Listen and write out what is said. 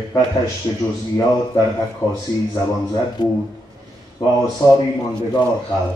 دقتش به جزئیات در عکاسی زبانزد بود و آثاری ماندگار خلق.